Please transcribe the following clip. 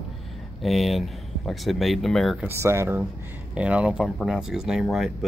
And like I said, made in America, Saturn. And I don't know if I'm pronouncing his name right, but